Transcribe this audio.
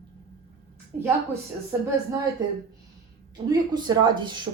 Якось себе, знаєте, ну, якусь радість.